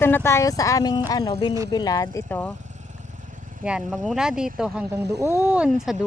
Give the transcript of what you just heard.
Ito na tayo sa aming ano, binibilad ito. Yan, magmula dito hanggang doon sa dulo.